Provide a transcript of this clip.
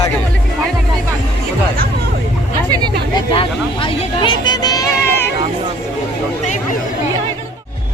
কোথায়?